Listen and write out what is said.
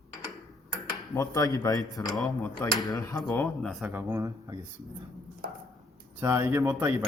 모따기 바이트로 모따기를 하고 나사 가공을 하겠습니다. 자, 이게 모따기.